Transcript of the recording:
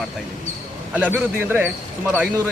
ಮಾಡ್ತಾ ಇದ್ದೀವಿ. ಅಲ್ಲಿ ಅಭಿವೃದ್ಧಿ ಅಂದರೆ ಸುಮಾರು 500.